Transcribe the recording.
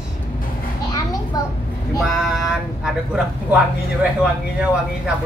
Amis bau. Cuman ada kurang wanginya, wanginya wangi sabun.